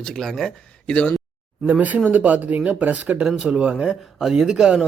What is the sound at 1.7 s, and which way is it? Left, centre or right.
Speech, right.